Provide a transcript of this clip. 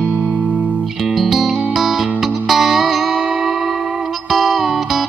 (no speech)